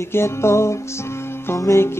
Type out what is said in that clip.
You get folks for making.